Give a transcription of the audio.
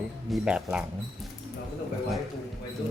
มีแบบหลัง เราก็ต้องไปไว้พุงวัยรุ่น